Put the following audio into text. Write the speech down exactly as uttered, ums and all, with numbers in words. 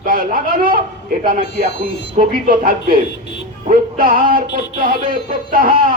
লাগানো, এটা নাকি এখন স্থগিত থাকবে। প্রত্যাহার করতে হবে, প্রত্যাহার।